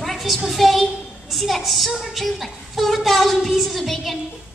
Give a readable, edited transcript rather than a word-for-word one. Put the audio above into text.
Breakfast buffet, you see that silver tray with like 4,000 pieces of bacon?